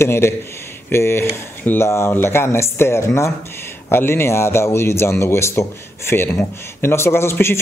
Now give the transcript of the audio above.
Tenere la canna esterna allineata utilizzando questo fermo. Nel nostro caso specifico.